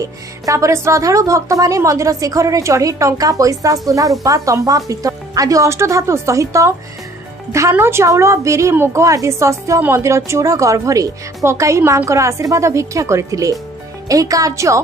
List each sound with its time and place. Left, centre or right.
0.5 s a woman's voice: right
7.8 s a woman's voice: right
9.0 s a woman's voice: right